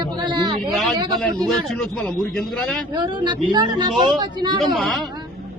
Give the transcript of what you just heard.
నువ్వు రాజపల్లె నువ్వే వచ్చిండొచ్చు, మళ్ళీ ఊరికి ఎందుకు రాలే? ఎవరు? నా మీ ఊర్లో పిల్లోడు, నా కొడుకు వచ్చినాడు. ఉండమ్మా.